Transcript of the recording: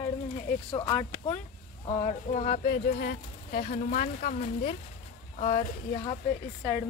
Side में है 108 कुंड और वहाँ पे जो है हनुमान का मंदिर। और यहाँ पे इस साइड।